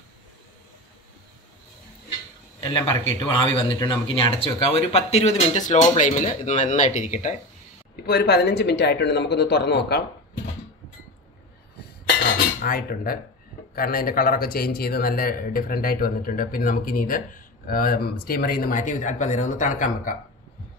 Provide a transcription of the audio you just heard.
എല്ലാം പറക്കിയിട്ടു ആവി വന്നിട്ടുണ്ട്. നമുക്കിനി അടച്ചു വെക്കാം. ഒരു 10-20 മിനിറ്റ് സ്ലോ ഫ്ലെയിമിൽ ഇത് നന്നായിട്ടിരിക്കട്ടെ. ഇപ്പോൾ ഒരു 15 മിനിറ്റ് ആയിട്ടുണ്ട്. നമുക്കൊന്ന് തുറന്ന് നോക്കാം. ആയിട്ടുണ്ട്. കാരണം അതിന്റെ കളറൊക്കെ ചേഞ്ച് ചെയ്ത് നല്ല ഡിഫറെന്റ് ആയിട്ട് വന്നിട്ടുണ്ട്. പിന്നെ നമുക്കിനി ഇത് സ്റ്റീമറിൽ നിന്ന് മാറ്റി അല്പം നേരം ഒന്ന് തണുക്കാൻ വെക്കാം.